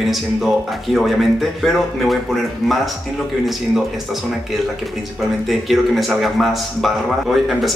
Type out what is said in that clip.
Viene siendo aquí obviamente, pero me voy a poner más en lo que viene siendo esta zona, que es la que principalmente quiero que me salga más barba. Voy a empezar.